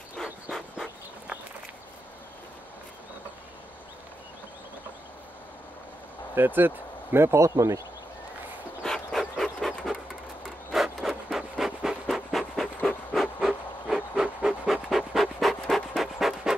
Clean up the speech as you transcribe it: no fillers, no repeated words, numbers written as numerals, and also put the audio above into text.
That's it. Mehr braucht man nicht.